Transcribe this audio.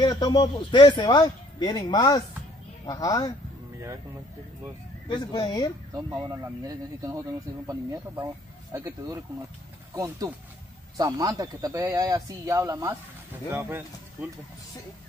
Tomo, ustedes se van, vienen más. Ajá. Ya ves cómo es vos. Ustedes se pueden ir. Son, vámonos a la mierda, decir que nosotros no servimos para ni mierda, vamos. Hay que te dure con tu Samantha, que tal vez ella así ya habla más. Ya, pues, disculpe. Sí.